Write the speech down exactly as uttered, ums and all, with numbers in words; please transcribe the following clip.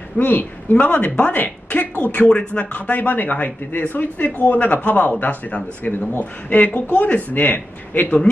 に、今までバネ、結構強烈な硬いバネが入ってて、そいつでこうなんかパワーを出してたんですけれども、えー、ここをですね、えっと、